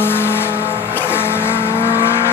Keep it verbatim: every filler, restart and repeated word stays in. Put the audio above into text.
(no speech)